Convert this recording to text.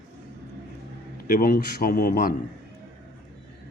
এবং সমমান।